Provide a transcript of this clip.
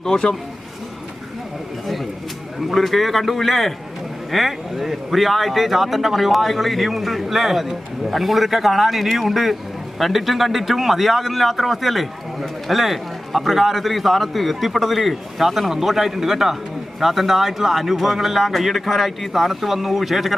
സന്തോഷം. കുളിർക്കയെ കണ്ടൂല്ലേ? പ്രിയായിട്ട് ചാത്തന്റെ പരിവായങ്ങൾ ഇനിയുമുണ്ട് അല്ലേ? കൺകുളിർക്കെ കാണാൻ ഇനിയും ഉണ്ട്. കണ്ടിട്ടും കണ്ടിട്ടും മതിയാകുന്നില്ലാത്ത അവസ്ഥയല്ലേ അല്ലേ? അപ്രകാരത്തിൽ ഈ സ്ഥാനത്ത് എത്തിപ്പെട്ടതിൽ ചാത്തൻ സന്തോഷമായിട്ടുണ്ട് കേട്ടാ. ചാത്തന്റെ ആയിട്ടുള്ള അനുഭവങ്ങളെല്ലാം കൈയെടുക്കാനായിട്ട് ഈ സ്ഥാനത്ത് വന്നു. വിശേഷ.